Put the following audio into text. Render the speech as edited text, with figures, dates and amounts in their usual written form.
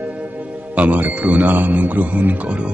আমার প্রণাম গ্রহণ করো।